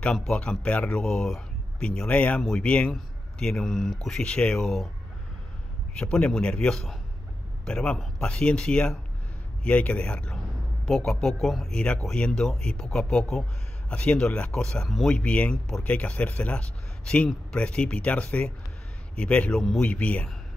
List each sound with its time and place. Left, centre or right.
0.3 s speech: centre
1.0 s speech: centre
5.9 s speech: centre